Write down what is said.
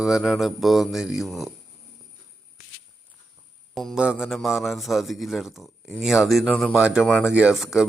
സംവിധാനമാണ് ഇപ്പോൾ വന്നിരിക്കുന്നത്. മുമ്പ് അങ്ങനെ മാറാൻ സാധിക്കില്ലായിരുന്നു. ഇനി അതിനൊരു മാറ്റമാണ് ഗ്യാസ്.